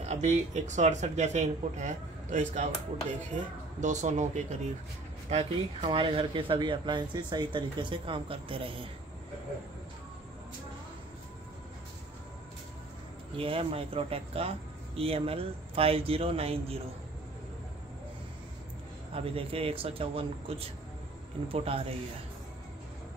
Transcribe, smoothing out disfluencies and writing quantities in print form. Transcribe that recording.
अभी 168 जैसे इनपुट है तो इसका आउटपुट देखिए 209 के करीब, ताकि हमारे घर के सभी अप्लायंसेस सही तरीके से काम करते रहें। यह है माइक्रोटेक का EML 5090। अभी देखिए 154 कुछ इनपुट आ रही है।